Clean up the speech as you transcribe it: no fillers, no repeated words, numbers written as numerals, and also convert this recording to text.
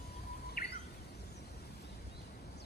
(no speech)